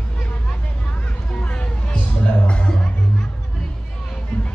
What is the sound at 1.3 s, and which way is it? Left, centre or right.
Music, left.